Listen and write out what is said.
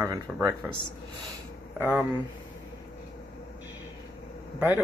Having for breakfast. By the